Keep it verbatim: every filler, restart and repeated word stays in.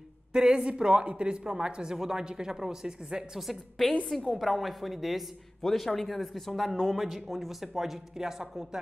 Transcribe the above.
treze Pro e treze Pro Max, mas eu vou dar uma dica já pra vocês, quiser, se você pensa em comprar um iPhone desse, vou deixar o link na descrição da Nomad, onde você pode criar sua conta.